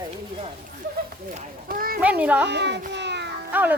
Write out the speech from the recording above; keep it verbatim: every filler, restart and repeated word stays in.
แม่นนี่เหรอ เอ้าแล้ว